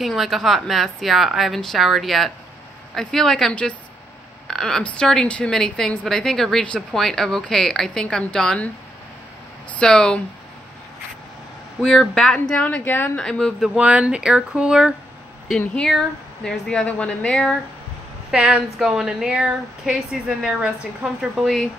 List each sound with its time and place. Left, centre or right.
0.0 s a woman's voice: centre
9.7 s a woman's voice: centre
11.8 s speech: centre
12.6 s a woman's voice: left
13.2 s a woman's voice: centre
13.6 s speech: centre
15.5 s a woman's voice: centre
18.3 s speech: centre
21.4 s speech: centre